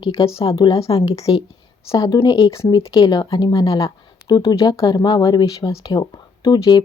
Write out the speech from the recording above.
हकीकत साधूला सांगितली. साधूने एक स्मित केलं आणि म्हणाला, तू तुझ्या कर्मावर विश्वास ठेव. तू जे.